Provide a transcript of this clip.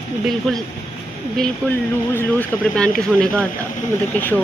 बिल्कुल बिल्कुल loose loose कपड़े पहन के सोने का आता, मतलब कि।